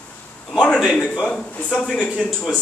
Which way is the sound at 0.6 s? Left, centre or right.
Centre.